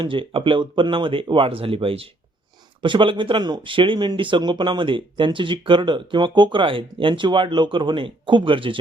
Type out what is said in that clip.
म्हणजे आपल्या उत्पन्नामध्ये वाढ झाली पाहिजे. पशुपालक मित्रांनो, शेळी मेंढी संगोपनामध्ये त्यांचे जी करडं किंवा कोकरं आहेत यांची वाढ लवकर होणे खूप गरजेचे.